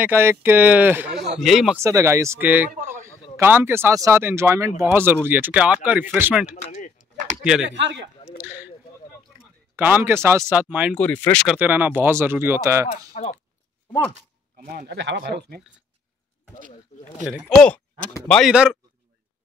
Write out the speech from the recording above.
का एक यही मकसद है गाइस के काम के साथ साथ एंजॉयमेंट बहुत ज़रूरी है, क्योंकि आपका रिफ्रेशमेंट, ये देखिए, काम के साथ साथ माइंड को रिफ्रेश करते रहना बहुत ज़रूरी होता है। अबे हवा भरो उसमें। ये देखिए, ओ भाई इधर।